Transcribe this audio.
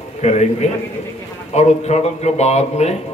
करेंगे और उद्घाटन के बाद में।